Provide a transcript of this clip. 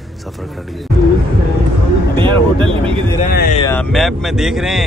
सफ़र cut गया। अभी यार होटल नहीं मिल के दे रहे हैं, मैप में देख रहे हैं।